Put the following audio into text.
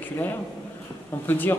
On peut dire.